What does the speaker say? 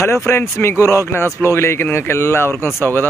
Hello friends, Miku rock നാസ് ബ്ലോഗിലേക്ക് നിങ്ങൾക്ക് എല്ലാവർക്കും സ്വാഗതം.